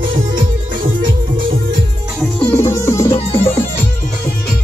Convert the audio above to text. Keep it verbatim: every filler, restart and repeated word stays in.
(no speech)